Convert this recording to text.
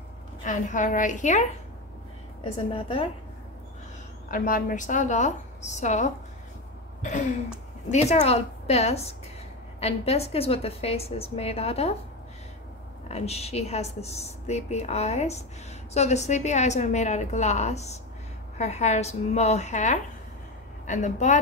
And her right here is another Armand Meurcel doll. So these are all bisque, and bisque is what the face is made out of. And she has the sleepy eyes. So the sleepy eyes are made out of glass. Her hair is mohair, and the body.